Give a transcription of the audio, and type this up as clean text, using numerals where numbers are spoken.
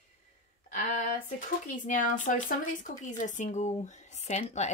So cookies now. So some of these cookies are single scent, like